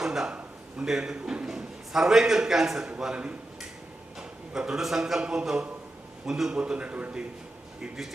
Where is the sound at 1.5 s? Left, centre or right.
Centre.